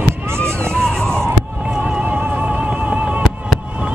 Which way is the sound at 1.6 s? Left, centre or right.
Right.